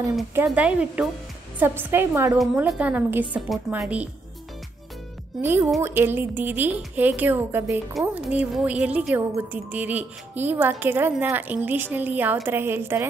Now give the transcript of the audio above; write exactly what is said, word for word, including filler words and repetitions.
ಮುಖ್ಯ. ದಯವಿಟ್ಟು ಸಬ್ಸ್ಕ್ರೈಬ್ ಮಾಡುವ ಮೂಲಕ ನಮಗೆ ಸಪೋರ್ಟ್ ಮಾಡಿ. ನೀವು ಎಲ್ಲಿದ್ದೀರಿ, ಹೇಗೆ ಹೋಗಬೇಕು, ನೀವು ಎಲ್ಲಿಗೆ ಹೋಗುತ್ತಿದ್ದೀರಿ, ಈ ವಾಕ್ಯಗಳನ್ನು ಇಂಗ್ಲೀಷ್ನಲ್ಲಿ ಯಾವ ಥರ ಹೇಳ್ತಾರೆ.